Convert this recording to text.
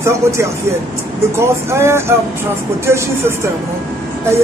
Sɛ wote aseɛ, because ɛyɛ transportation system no ɛyɛ.